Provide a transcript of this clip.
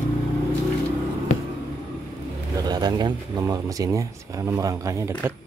Udah kelihatan kan nomor mesinnya? Sekarang nomor rangkanya deket.